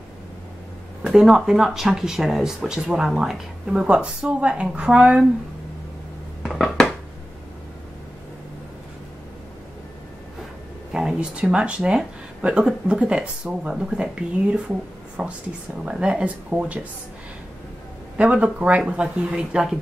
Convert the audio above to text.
But they're not chunky shadows, which is what I like. Then we've got silver and chrome. Okay, I used too much there, but look at that silver. Look at that beautiful frosty silver. That is gorgeous. That would look great with like a